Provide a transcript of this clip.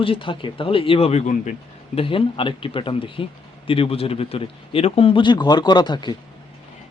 বুঝি থাকে, তাহলে এভাবে গুনবেন। দেখেন আরেকটি প্যাটার্ন দেখি, ত্রিভুজের ভেতরে এরকম বুঝি ঘর করা থাকে।